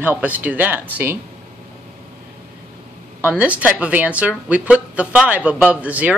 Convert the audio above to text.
Help us do that, see? On this type of answer, we put the 5 above the 0.